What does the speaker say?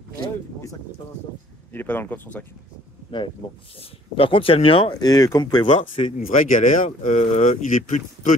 Ouais, mon sac n'est pas dans le coffre. Il est pas dans le coffre, son sac. Ouais, bon. Par contre, il y a le mien, et comme vous pouvez voir, c'est une vraie galère. Il est peu.